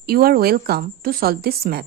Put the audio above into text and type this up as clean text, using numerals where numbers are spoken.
You are welcome to solve this math.